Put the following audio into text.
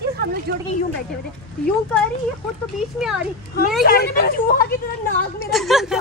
हम लोग जुड़ के यूं बैठे हुए थे, यूं कर रही है खुद तो बीच में आ रही, मैं यूं चूहा की तरह नाक मेरा।